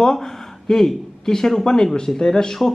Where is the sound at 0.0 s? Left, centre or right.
Centre.